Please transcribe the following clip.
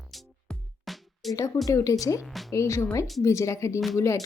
ঝোলটা ফুটে উঠেছে, এই সময় ভেজে রাখা ডিমগুলো অ্যাড।